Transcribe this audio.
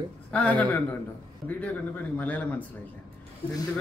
ആ, കണ്ടു കണ്ടു കണ്ടു. വീഡിയോ കണ്ടപ്പോൾ എനിക്ക് മലയാളം മനസ്സിലായില്ല. രണ്ട്.